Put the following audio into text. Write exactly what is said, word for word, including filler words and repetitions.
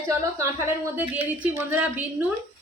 চলো কাঁঠালের মধ্যে দিয়ে দিচ্ছি বন্ধুরা বিন নুন।